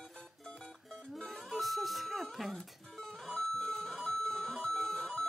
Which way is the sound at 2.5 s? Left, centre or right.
Centre.